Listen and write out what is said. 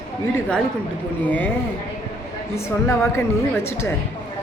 வீடு காலி பண்ணிட்டு போனியே, நீ சொன்ன வாக்க நீ வச்சுட்ட.